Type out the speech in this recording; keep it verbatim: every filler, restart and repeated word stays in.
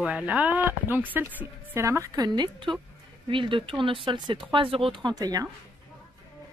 Voilà, donc celle-ci, c'est la marque Netto. Huile de tournesol, c'est trois euros trente et un.